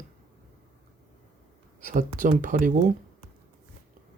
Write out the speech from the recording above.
4.8이고.